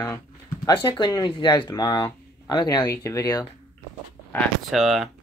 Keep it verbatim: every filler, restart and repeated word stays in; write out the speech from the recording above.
I'll check in with you guys tomorrow. I'll make another YouTube video. Alright, so, uh.